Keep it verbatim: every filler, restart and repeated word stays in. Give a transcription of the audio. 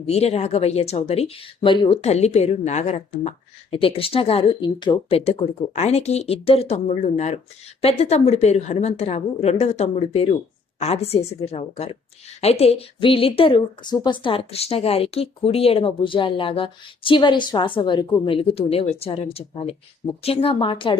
వీరరాఘవయ్య చౌదరి మరియు తల్లి పేరు నాగరత్నమ్మ. అయితే కృష్ణ గారు ఇంట్లో పెద్ద కొడుకు. ఆయనకి ఇద్దరు తమ్ముళ్ళు ఉన్నారు. పెద్ద తమ్ముడి పేరు హనుమంతరావు, రెండవ తమ్ముడి పేరు ఆదిశేషగిరిరావు గారు. అయితే వీళ్ళిద్దరూ సూపర్ స్టార్ కృష్ణ గారికి కుడి ఎడమ భుజాల్లాగా చివరి శ్వాస వరకు మెలుగుతూనే వచ్చారని చెప్పాలి. ముఖ్యంగా మాట్లాడు.